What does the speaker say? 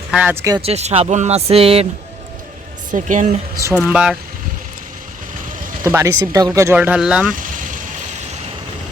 আর আজকে হচ্ছে শ্রাবণ মাসের সেকেন্ড সোমবার। তো বাড়ির শিব ঠাকুরকে জল ঢাললাম।